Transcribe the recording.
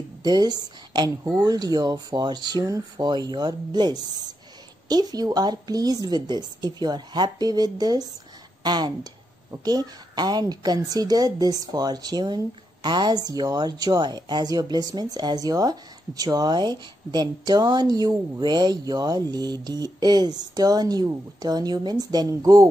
This and hold your fortune for your bliss. If you are pleased with this, if you are happy with this, and okay, and consider this fortune as your joy, as your bliss means as your joy, then turn you where your lady is. Turn you means then go.